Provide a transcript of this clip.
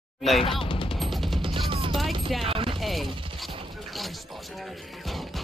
नहीं। Spike down A.